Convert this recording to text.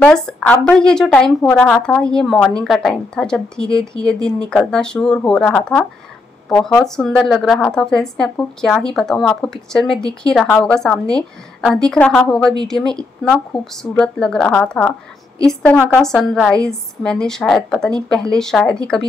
बस अब ये जो टाइम हो रहा था ये मॉर्निंग का टाइम था, जब धीरे धीरे दिन निकलना शुरू हो रहा था। बहुत सुंदर लग रहा था फ्रेंड्स, मैं आपको क्या ही बताऊं, आपको पिक्चर में दिख ही रहा होगा, सामने दिख रहा होगा वीडियो में, इतना खूबसूरत लग रहा था। इस तरह का सनराइज़ मैंने शायद पता नहीं पहले शायद ही कभी।